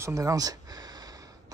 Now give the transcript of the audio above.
གསུམ་དེ་ནང་སེ།